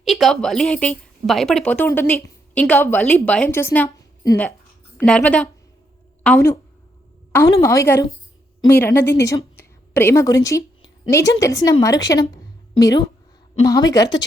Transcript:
ఇక వల్లి అయితే భయపడిపోతూ ఉంటుంది. ఇంకా వల్లి భయం చూసిన నర్మద, అవును అవును మావయ్య గారు, మీరన్నది నిజం. ప్రేమ గురించి నిజం తెలిసిన మరుక్షణం మీరు మావయ్య గారితో.